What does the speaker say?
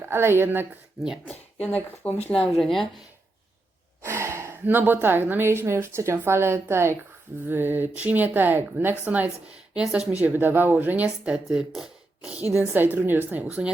Ale jednak nie. Jednak pomyślałem, że nie. No bo tak, no mieliśmy już trzecią falę, tak jak w Chimie, tak jak w Nexo Knights, więc też mi się wydawało, że niestety Hidden Side również zostanie usunięty.